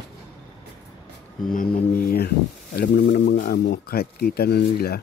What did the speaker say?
Mamma mia. Alam naman ng mga amo, kahit kita na nila.